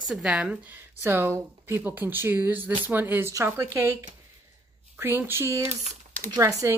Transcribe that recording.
Of them, so people can choose. This one is chocolate cake, cream cheese dressing.